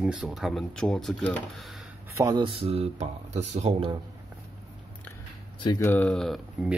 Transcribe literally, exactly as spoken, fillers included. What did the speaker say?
手他们做这个发热丝把的时候呢，这个棉。